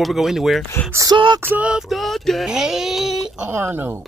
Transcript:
Before we go anywhere, socks of the day. Hey, Arnold.